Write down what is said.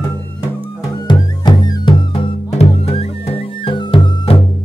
(no speech)